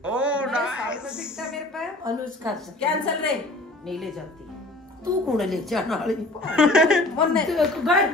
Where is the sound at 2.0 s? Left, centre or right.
Centre.